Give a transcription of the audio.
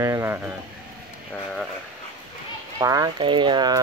Là phá cái.